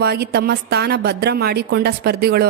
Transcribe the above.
ತಮ್ಮ ಸ್ಥಾನ ಭದ್ರ ಮಾಡಿಕೊಂಡ ಸ್ಪರ್ಧಿಗಳು.